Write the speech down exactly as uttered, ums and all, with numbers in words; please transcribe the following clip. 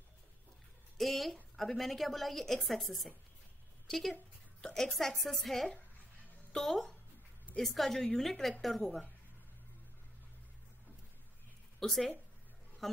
ए, अभी मैंने क्या बोला, ये एक्स एक्सिस है, ठीक है, तो एक्स एक्सिस है तो इसका जो यूनिट वेक्टर होगा उसे।